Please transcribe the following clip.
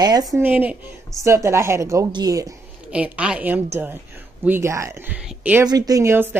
Last minute stuff that I had to go get, and I am done. We got everything else.